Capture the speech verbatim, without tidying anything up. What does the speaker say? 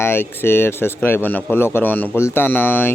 Like, share, subscribe અને follow કરવાનું ભૂલતા નહીં.